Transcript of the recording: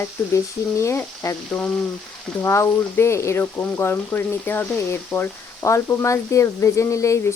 একটু বেশি নিয়ে একদম ধোয়া উঠবে এরকম গরম করে নিতে হবে। এরপর অল্প মাছ দিয়ে ভেজে নিলেই।